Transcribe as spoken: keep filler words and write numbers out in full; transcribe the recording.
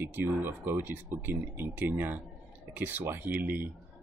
Kikuyu, of course, which is spoken in Kenya, Kiswahili.